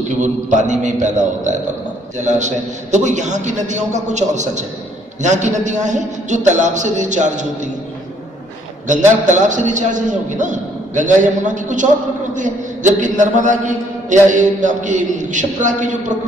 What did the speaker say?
क्योंकि वो पानी में ही पैदा होता है परमात्मा। जलाशय। देखो यहाँ की नदियों का कुछ और सच है। यहाँ की नदियां हैं जो तालाब से रिचार्ज होती हैं। गंगा तालाब से रिचार्ज नहीं होगी ना, गंगा यमुना की कुछ और प्रकृति है, जबकि नर्मदा की या ये आपकी क्षिप्रा की जो प्रकृति।